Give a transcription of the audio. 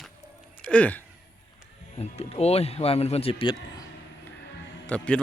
เออ มันปิด โอ้ย ว่ามันเพิ่นสิปิด แต่ปิด